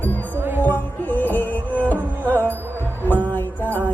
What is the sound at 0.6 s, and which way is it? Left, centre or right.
Music, left.